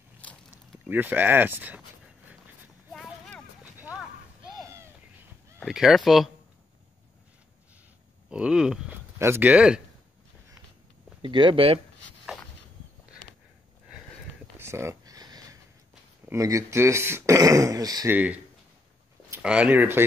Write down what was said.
You're fast. Yeah, I am. Watch this. Be careful. Ooh, that's good. You're good, babe. So, I'm gonna get this. Let's see. I need to replace.